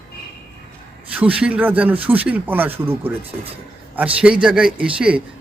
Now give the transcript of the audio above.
সুশীলরা যেন সুশীলপনা শুরু করেছে। আর সেই জায়গায় এসে